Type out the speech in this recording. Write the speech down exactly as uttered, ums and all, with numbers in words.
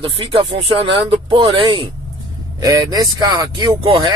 Fica funcionando, porém, é, nesse carro aqui o correto